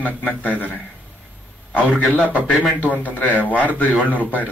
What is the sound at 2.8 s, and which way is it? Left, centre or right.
Speech, left.